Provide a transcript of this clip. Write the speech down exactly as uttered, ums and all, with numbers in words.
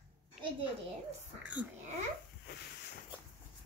Ederim. Bir saniye.